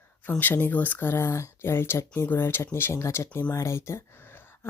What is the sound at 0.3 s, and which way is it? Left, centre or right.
Speech, left.